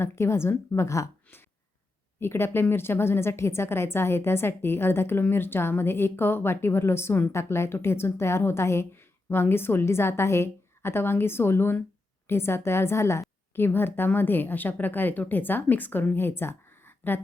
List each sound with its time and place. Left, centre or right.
0.0 s a woman's voice: left
2.1 s a woman's voice: left
13.6 s a woman's voice: left